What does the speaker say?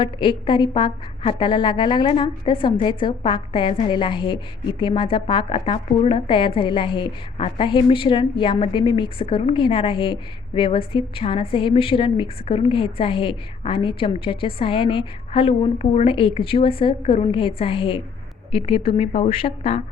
एक तारी पाक हाताला लागायला लागला ना तर समजायचं पाक तयार झालेला आहे. इथे माझा पाक आता पूर्ण तयार झालेला आहे. आता हे मिश्रण यामध्ये मी मिक्स करून घेणार आहे. व्यवस्थित छान असं हे मिश्रण मिक्स करून घ्यायचं आहे आणि चमच्याच्या साहाय्याने हलवून पूर्ण एकजीव असं करून घ्यायचं आहे. इथे तुम्ही पाहू शकता.